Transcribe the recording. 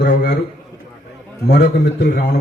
రావు గారు, మరొక మిత్రులు రమణ.